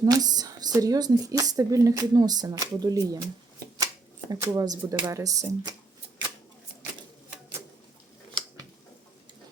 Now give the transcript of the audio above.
У нас в серйозних і стабільних відносинах, водолії. Як у вас буде вересень?